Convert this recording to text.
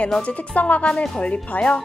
에너지 특성화관을 건립하여